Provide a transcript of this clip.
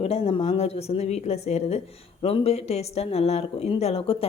விட இந்த மாங்காய் ஜூஸ் வந்து வீட்டில் செய்கிறது ரொம்ப டேஸ்ட்டாக நல்லாயிருக்கும். இந்த அளவுக்கு.